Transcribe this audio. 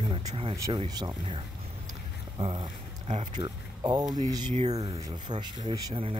I'm going to try and show you something here. After all these years of frustration and